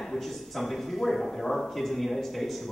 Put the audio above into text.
Which is something to be worried about. There are kids in the United States who